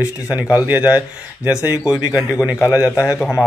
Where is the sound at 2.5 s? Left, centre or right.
Left.